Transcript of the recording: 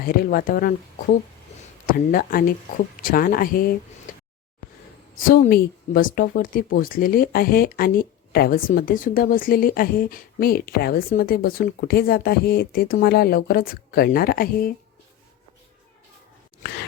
बाहेरील वातावरण खूप थंड आणि खूप छान आहे. सो मी बसस्टॉपवरती पोहोचलेली आहे आणि ट्रॅव्हल्समध्ये सुद्धा बसलेली आहे. मी ट्रॅव्हल्समध्ये बसून कुठे जात आहे ते तुम्हाला लवकरच कळणार आहे.